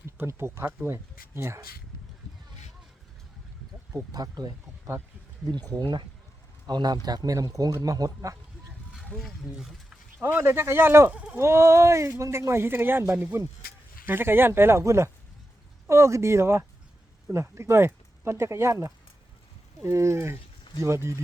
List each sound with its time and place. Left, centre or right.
0.2 s speech: right
4.1 s a man's voice: right
7.3 s speech: right
9.2 s speech: centre
10.2 s speech: right